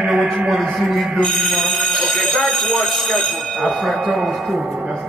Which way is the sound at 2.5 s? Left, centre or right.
Centre.